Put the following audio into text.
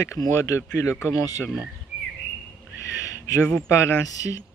Avec moi depuis le commencement. Je vous parle ainsi.